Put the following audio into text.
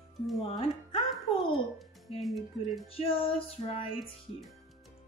One apple. And we put it just right here.